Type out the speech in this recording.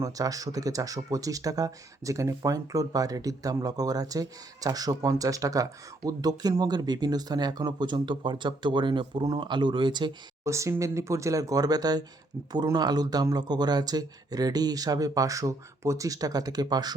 400 থেকে 425 টাকা, যেখানে পয়েন্ট লোড বা রেডির দাম লক্ষ্য করা আছে 450 টাকা। দক্ষিণবঙ্গের বিভিন্ন স্থানে এখনও পর্যন্ত পর্যাপ্ত পরিমাণে পুরনো আলু রয়েছে। পশ্চিম মেদিনীপুর জেলার গড়বেতায় পুরনো আলুর দাম লক্ষ্য করা আছে রেডি হিসাবে 525 টাকা থেকে 500।